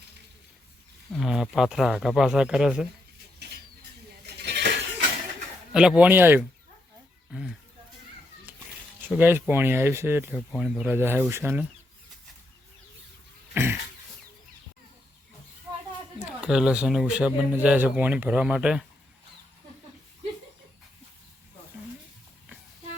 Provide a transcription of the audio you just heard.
પાથરા આગા પાછા કરે છે. એટલે પોણી આવ્યું. શું ગાઈસ, પાણી આવ્યું છે એટલે પાણી ભરવા જાય ઉષાને. કૈલાસ અને ઉષા બંને જાય છે પાણી ભરવા માટે.